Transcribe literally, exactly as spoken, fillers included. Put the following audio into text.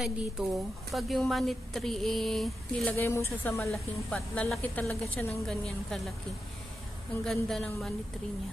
Dito, pag yung money tree, eh, nilagay mo siya sa malaking pot, lalaki talaga siya ng ganyan kalaki. Ang ganda ng money tree niya.